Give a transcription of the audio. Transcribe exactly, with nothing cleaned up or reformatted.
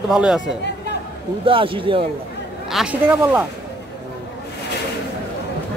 ভালোই আছে। আশি টাকা বললা। আশি টাকা বললা।